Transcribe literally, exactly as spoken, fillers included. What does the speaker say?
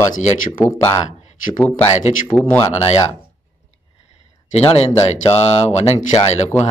Chỉ giờ chỉ bú bà chỉ bú bài thế chỉ bú mua nó này à. Chỉ nhớ lên đời cho 我能chạy là của.